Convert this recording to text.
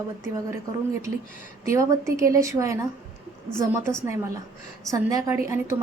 बत्ती वगैरे करून घेतली. दिवाबत्ती केल्याशिवाय ना जमतच नाही मला संध्याकाळी. आणि तुम्हाला.